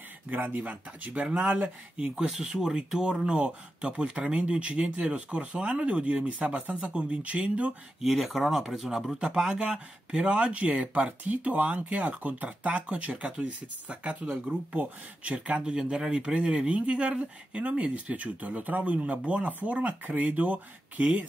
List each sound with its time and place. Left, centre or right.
0.3 s speech: right
1.1 s speech: right
8.0 s speech: centre; by 15.3 s right
15.3 s speech: right
15.7 s speech: centre; by 18.9 s right
19.0 s speech: right
19.4 s speech: right